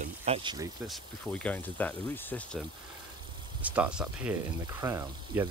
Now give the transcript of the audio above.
Actually, before we go into that, the root system starts up here in the crown. Yeah,